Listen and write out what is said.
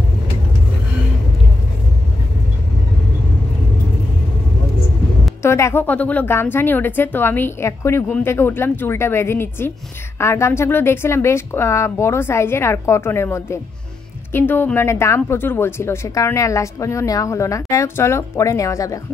তো দেখো কতগুলো গামছা নিয়ে উঠেছে। তো আমি এক্ষুনি ঘুম থেকে উঠলাম, চুলটা বেঁধে নিচ্ছি। আর গামছাগুলো দেখছিলাম বেশ বড় সাইজের আর কটনের মধ্যে, কিন্তু মানে দাম প্রচুর বলছিল, সে কারণে আর লাস্ট পর্যন্ত নেওয়া হলো না। যাই হোক চলো পরে নেওয়া যাবে এখন।